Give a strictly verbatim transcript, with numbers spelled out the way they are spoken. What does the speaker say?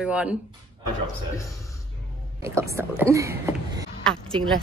Everyone. I dropped it. It got stolen. Acting less.